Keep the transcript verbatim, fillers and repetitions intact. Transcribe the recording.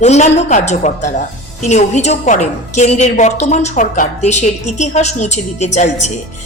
অন্যান্য কার্যকর্তারা। তিনি অভিযোগ করেন, কেন্দ্রের বর্তমান সরকার দেশের ইতিহাস মুছে দিতে চাইছে।